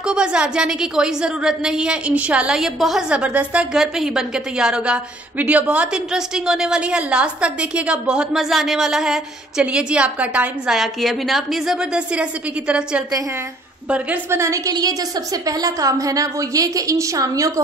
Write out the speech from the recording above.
आपको बाजार जाने की कोई ज़रूरत नहीं है, इंशाल्लाह ये बहुत ज़बरदस्त है, घर पे ही बन के तैयार होगा। वीडियो बहुत इंटरेस्टिंग होने वाली है, लास्ट तक देखिएगा, बहुत मज़ा आने वाला है। चलिए जी, आपका टाइम ज़ाया किए बिना अपनी ज़बरदस्ती रेसिपी की तरफ चलते हैं। बर्गर्स बनाने के लिए जो सबसे पहला काम है ना, वो ये कि इन शामियों को